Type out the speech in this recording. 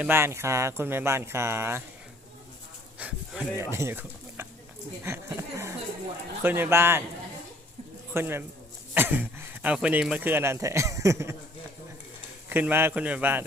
ม่บ้านคะ คุณแม่บ้านคะ คุณแม่บ้าน คุณแม่ เอาคนนี้มาคืออันนั้นแท้ ขึ้นมาคุณแม่บ้าน